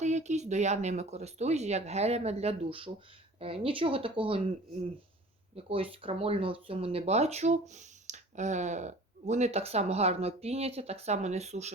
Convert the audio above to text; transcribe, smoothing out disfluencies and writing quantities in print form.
Якісь, то я ними користуюсь як гелями для душу. Нічого такого якогось крамольного в цьому не бачу. Вони так само гарно піняться, так само не сушать.